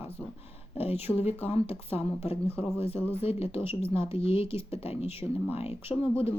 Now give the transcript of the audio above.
Чоловікам так само передміхурової залози, для того, щоб знати, є якісь питання чи немає. Якщо ми будемо